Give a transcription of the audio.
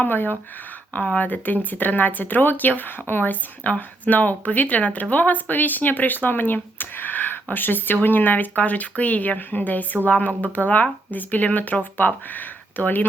Мамою. Дитинці 13 років. Ось, знову повітряна тривога, сповіщення прийшло мені. О, щось сьогодні навіть кажуть, в Києві десь уламок БПЛА, десь біля метро впав. То Аліна.